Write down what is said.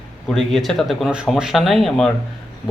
পুড়ে গিয়েছে, তাতে কোনো সমস্যা নাই। আমার।